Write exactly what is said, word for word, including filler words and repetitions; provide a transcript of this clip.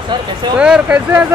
Sir कैसे हो? Sir कैसे हैं?